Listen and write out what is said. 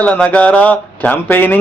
Nagara campaigning.